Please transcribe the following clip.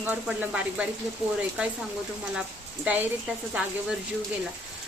अंगावर पडलं. बारीक बारीकले पोर आहे, काय सांगू तुम्हाला, डायरेक्ट त्याचा जागेवर जीव गेला.